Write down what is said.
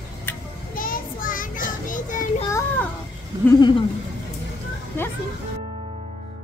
Laisse-moi envie de l'eau. Merci.